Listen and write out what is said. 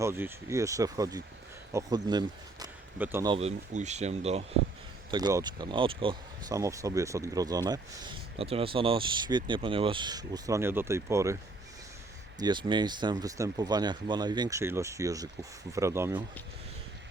Chodzić i jeszcze wchodzi ohydnym betonowym ujściem do tego oczka. No, oczko samo w sobie jest odgrodzone, natomiast ono świetnie, ponieważ Ustronie do tej pory jest miejscem występowania chyba największej ilości jerzyków w Radomiu.